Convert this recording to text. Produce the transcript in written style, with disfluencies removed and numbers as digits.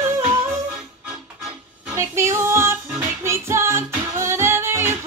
Make me walk, make me talk, do whatever you